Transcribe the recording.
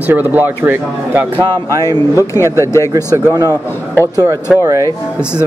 Here with theblogtour.com. I'm looking at the De Grisogono Otturatore. This is a